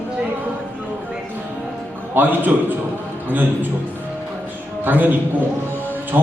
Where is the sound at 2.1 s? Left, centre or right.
Right.